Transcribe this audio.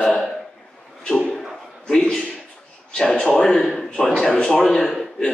To reach territorial.